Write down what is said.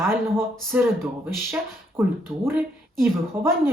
Середовища, культури і виховання.